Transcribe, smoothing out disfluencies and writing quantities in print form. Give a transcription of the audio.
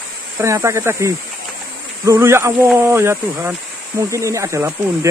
Ternyata kita di Lulu, ya Allah, ya Tuhan. Mungkin ini adalah punden.